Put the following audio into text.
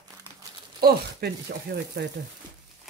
Och, bin ich auf die Rückseite.